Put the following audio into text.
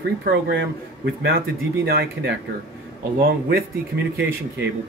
Pre-programmed with mounted DB9 connector, along with the communication cable.